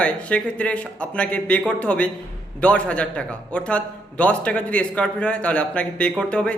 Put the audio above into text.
সেক্ষেত্রে আপনাকে পে করতে হবে 10,000 টাকা, অর্থাৎ 10 টাকা যদি স্কোয়ার ফিট হয় তাহলে আপনাকে পে করতে হবে।